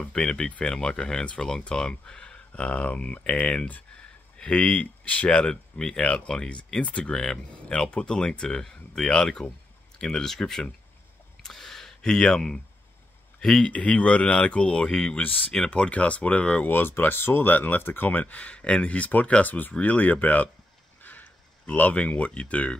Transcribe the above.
I've been a big fan of Mike O'Hearn's for a long time, and he shouted me out on his Instagram, and I'll put the link to the article in the description. He wrote an article, or he was in a podcast, whatever it was, but I saw that and left a comment, and his podcast was really about loving what you do.